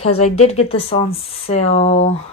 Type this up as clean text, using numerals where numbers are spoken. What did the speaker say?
Because I did get this on sale.